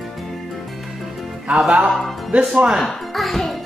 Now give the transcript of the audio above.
How about this one? Orange.